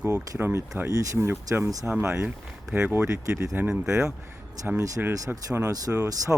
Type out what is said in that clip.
9km 26.4마일 105리길이 되는데요. 잠실 석촌호수.